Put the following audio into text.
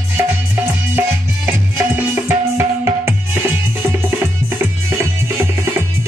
(no speech)